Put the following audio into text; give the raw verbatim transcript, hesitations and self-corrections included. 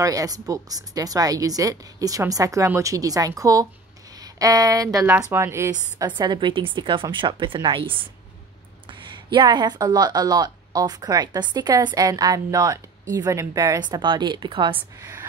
It as books, that's why I use it. It's from Sakuramochi Design Co. And the last one is a celebrating sticker from Shop with Anais. Yeah, I have a lot, a lot of character stickers, and I'm not even embarrassed about it because